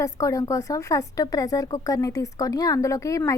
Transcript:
చేసుకోవడం కోసం first pressure కుక్కర్ని తీసుకొని అందులోకి.